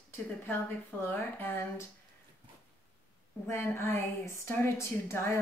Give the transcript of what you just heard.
to the pelvic floor, and when I started to dial